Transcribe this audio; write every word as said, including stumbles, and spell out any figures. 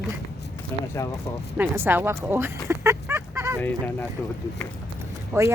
Ng asawa ko. Ng asawa ko. May nanatuhod dito. O.